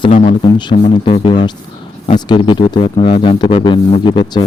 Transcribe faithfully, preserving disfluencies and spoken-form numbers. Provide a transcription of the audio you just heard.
আসসালামু আলাইকুম সম্মানিত ভিউয়ার্স, আজকের ভিডিওতে আপনারা জানতে পারবেন মুরগি বাচ্চা।